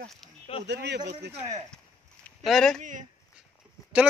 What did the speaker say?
उधर भी है बहुत कुछ। अरे। चलो।